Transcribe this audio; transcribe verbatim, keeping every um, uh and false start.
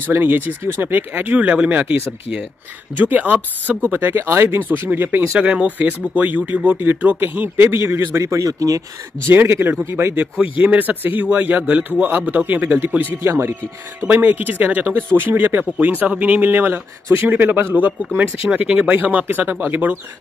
वाले ने ये चीज़ की, उसने अपने एक एटीट्यूड लेवल में आके ये सब किया है, जो कि आप सबको पता है कि आए दिन सोशल मीडिया पे इंस्टाग्राम हो, फेसबुक हो, यूट्यूब हो, ट्विटर हो, कहीं पे भी ये वीडियोस भरी पड़ी होती हैं जे एंड के के लड़कों की, भाई देखो ये मेरे साथ सही हुआ या गलत हुआ, आप बताओ कि यहाँ पे गलती पुलिस की थी या हमारी थी। तो भाई मैं एक ही चीज़ कहना चाहता हूँ कि सोशल मीडिया पे आपको कोई इंसाफ अभी नहीं मिलने वाला। सोशल मीडिया पे बस लोग आपको कमेंट सेक्शन में आके कहेंगे भाई हम आपके साथ, आप आगे बढ़ो।